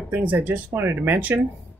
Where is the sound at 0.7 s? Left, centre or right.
Right.